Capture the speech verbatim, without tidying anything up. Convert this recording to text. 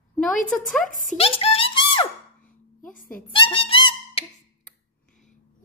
No, it's a taxi. Yes, it's taxi.